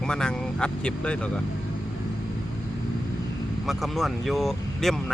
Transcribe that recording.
มานั่งอัดคลิปเลยแล้วก็ มาคำนวณอยู่ริม